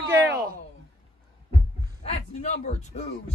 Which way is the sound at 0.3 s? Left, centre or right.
Right.